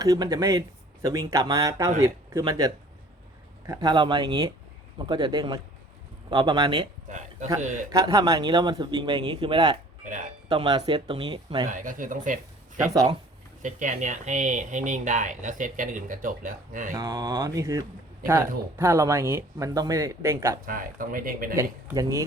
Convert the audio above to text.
คือมันจะไม่สวิงกลับมา 90 คือมันจะ ถ้าเรามาอย่างนี้ มันก็จะเด้งมาเอาประมาณนี้ ใช่ก็คือ ถ้ามาอย่างนี้แล้วมันสวิงไปอย่างนี้คือไม่ได้ ไม่ได้ ต้องมาเซตตรงนี้ใหม่ ใช่ก็คือต้องเซต ทั้งสอง เซตแกนเนี้ยให้นิ่งได้ แล้วเซตแกนอื่นก็จบแล้วง่าย อ๋อ นี่คือ นี่คือถูก ถ้าเรามาอย่างนี้ มันต้องไม่เด้งกลับ ใช่ ต้องไม่เด้งไปไหน อย่างนี้